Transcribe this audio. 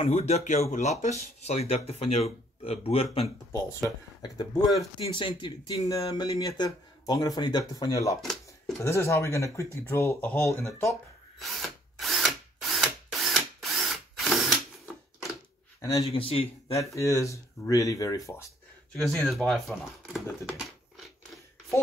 Van hoe dik jou lap is, sal die dikte van jou boorpunt bepaal. So ek het 'n boor 10 mm, afhangende van die dikte van jou lap. So this is how we're going to quickly drill a hole in the top. And as you can see, that is really very fast. So you can see dit is baie vinnig om dit te doen.